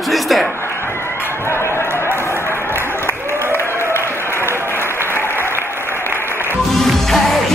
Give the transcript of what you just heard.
Chiste.